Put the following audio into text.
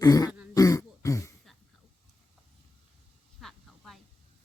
ตอนนั้นโหดไปขี้ขลาดเขา ขลาดเขาไป